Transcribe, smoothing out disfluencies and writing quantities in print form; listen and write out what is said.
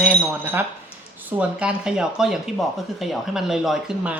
น่นอนนะครับ ส่วนการเขย่าก็อย่างที่บอกก็คือเขย่าให้มันลอยๆขึ้นมา